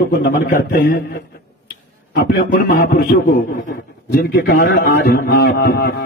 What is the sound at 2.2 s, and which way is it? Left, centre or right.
A man's voice, left.